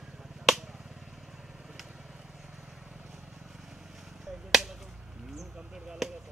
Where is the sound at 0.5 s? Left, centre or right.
Centre.